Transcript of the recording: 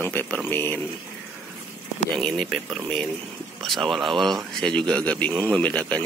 Peppermint, yang ini peppermint. Pas awal-awal saya juga agak bingung membedakannya.